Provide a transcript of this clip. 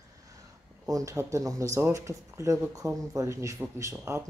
Und habe dann noch eine Sauerstoffbrille bekommen, weil ich nicht wirklich so atmen